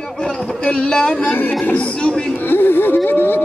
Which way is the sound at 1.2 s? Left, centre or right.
Left.